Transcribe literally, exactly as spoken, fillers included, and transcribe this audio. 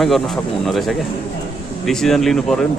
गर्नु सक्नुहुन्न रहेछ क्या। डिसिजन लिनु पर्यो नि।